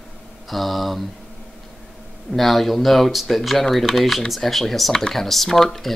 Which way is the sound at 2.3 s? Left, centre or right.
Centre.